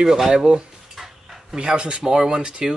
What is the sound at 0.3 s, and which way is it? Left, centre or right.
Speech, centre.